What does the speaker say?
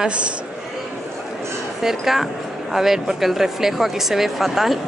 Más cerca, a ver, porque el reflejo aquí se ve fatal.